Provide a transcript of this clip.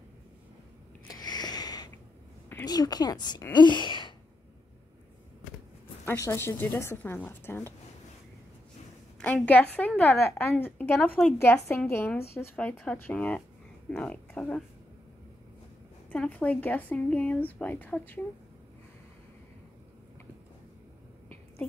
You can't see me. Actually, I should do this with my left hand. I'm guessing that I'm gonna play guessing games just by touching it. No, wait, cover. I'm gonna play guessing games by touching.